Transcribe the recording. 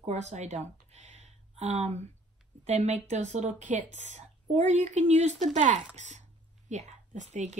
Course I don't. They make those little kits, or you can use the bags. Yeah, they